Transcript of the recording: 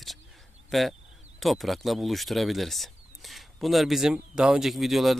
Ve toprakla buluşturabiliriz. Bunlar bizim daha önceki videolarda.